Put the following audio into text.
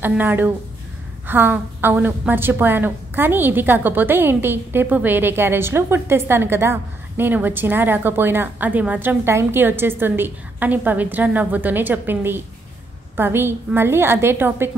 అన్నాడు. హా అవును మర్చిపోయాను, కానీ ఇది కాకపోతే ఏంటి, రేపు వేరే క్యారేజ్లో ఫుడ్ తెస్తాను కదా, నేను వచ్చినా రాకపోయినా అది మాత్రం టైంకి వచ్చేస్తుంది అని పవిత్ర నవ్వుతూనే చెప్పింది. పవి మళ్ళీ అదే టాపిక్.